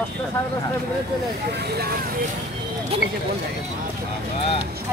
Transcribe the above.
10টা 10:30টার ভিতরে চলে আসবে।